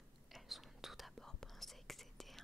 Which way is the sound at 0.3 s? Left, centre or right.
Centre.